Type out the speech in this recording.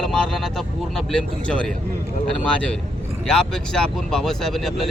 मारला ना तर पूर्ण ब्लेम तुमच्यावर येईल आणि माझ्यावर येईल. यापेक्षा आपण बाबासाहेबांनी आपल्याला.